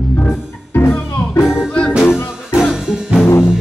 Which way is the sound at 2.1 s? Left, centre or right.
Centre.